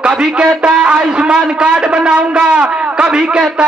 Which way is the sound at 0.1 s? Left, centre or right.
Right.